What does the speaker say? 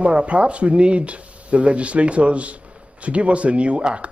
Perhaps we need the legislators to give us a new act.